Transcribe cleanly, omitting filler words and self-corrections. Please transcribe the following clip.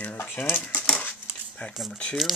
Okay, pack number 2.